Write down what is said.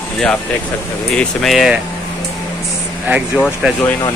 ये आप देख सकते हो, इसमें ये एग्जॉस्ट है जो इन्होंने।